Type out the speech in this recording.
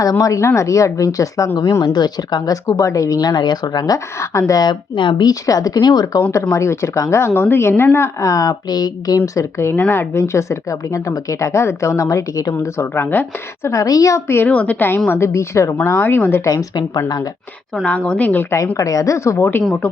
அது மாதிரிலாம் நிறைய அட்வென்ச்சர்ஸ்லாம் அங்கேயுமே வந்து வச்சுருக்காங்க. ஸ்கூபா டைவிங்லாம் நிறையா சொல்கிறாங்க. அந்த பீச்சில் அதுக்குன்னே ஒரு கவுண்டர் மாதிரி வச்சுருக்காங்க. அங்கே வந்து என்னென்ன ப்ளே கேம்ஸ் இருக்குது, என்னென்ன அட்வென்ச்சர்ஸ் இருக்குது அப்படிங்கிறத நம்ம கேட்டாக்க அதுக்கு தகுந்த மாதிரி டிக்கெட்டும் வந்து சொல்கிறாங்க. ஸோ நிறையா பேர் வந்து டைம் வந்து பீச்சில் ரொம்ப நாழி வந்து டைம் ஸ்பெண்ட் பண்ணாங்க. ஸோ நாங்கள் வந்து எங்களுக்கு டைம் கிடையாது. ஸோ போட்டிங் மட்டும்.